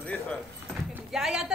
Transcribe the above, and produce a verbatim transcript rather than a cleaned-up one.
Ya, ya.